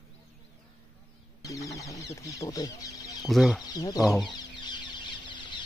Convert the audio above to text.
कुत्थै न? आहो।